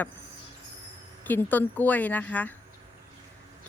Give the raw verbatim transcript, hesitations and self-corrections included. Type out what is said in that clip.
กินต้นกล้วยนะคะ